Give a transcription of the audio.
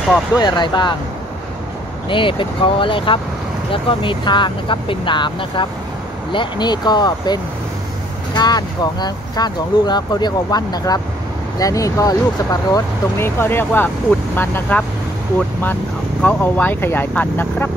กอบด้วยอะไรบ้าง นี่เป็นคอเลยครับ แล้วก็มีทางนะครับเป็นหนามนะครับ และนี่ก็เป็น ก้านของลูกแล้วก็เรียกว่าว่านนะครับ และนี่ก็ลูกสับปะรด ตรงนี้ก็เรียกว่าอุดมันนะครับ อุดมันเขาเอาไว้ขยายพันธุ์นะครับ